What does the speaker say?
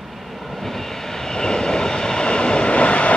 (no speech)